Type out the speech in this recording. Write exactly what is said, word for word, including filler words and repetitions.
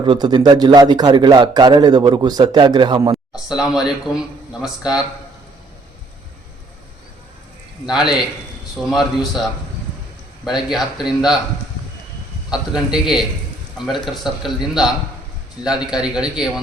ವೃತ್ತದಿಂದ ಜಿಲ್ಲಾಧಿಕಾರಿಗಳ ಕಾರ್ಯಾಲಯದವರೆಗೂ ಸತ್ಯಾಗ್ರಹ. ಅಸ್ಸಲಾಮು ಅಲೈಕುಮ್, ನಮಸ್ಕಾರ. ನಾಳೆ ಸೋಮವಾರ ದಿವಸ ಬೆಳಗ್ಗೆ ಹತ್ತರಿಂದ ಹತ್ತು ಗಂಟೆಗೆ ಅಂಬೇಡ್ಕರ್ ಸರ್ಕಲ್ದಿಂದ ಜಿಲ್ಲಾಧಿಕಾರಿಗಳಿಗೆ.